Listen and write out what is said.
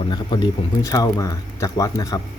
นะครับ พอดีผมเพิ่งเช่ามาจากวัดนะครับ